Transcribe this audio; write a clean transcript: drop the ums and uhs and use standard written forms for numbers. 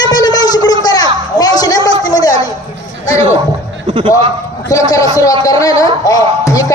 पहिले मावशीकडून करा, मावशी लय मस्तीमध्ये आली. नाही रे भाऊ. तुला खरं सुरुवात करणार ना. हा.